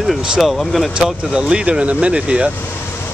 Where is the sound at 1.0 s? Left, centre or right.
Centre.